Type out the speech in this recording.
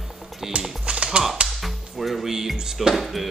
The part where we install the